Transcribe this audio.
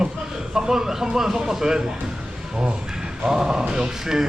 한 번 섞어줘야 돼. 아, 역시.